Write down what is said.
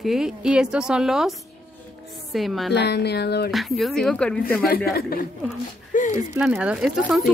Ok, y estos son los planeadores. Yo sigo con mi semanal. Es planeador. Estos son.